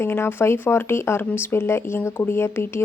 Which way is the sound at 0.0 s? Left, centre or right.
Left.